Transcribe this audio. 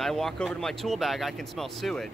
I walk over to my tool bag, I can smell sewage.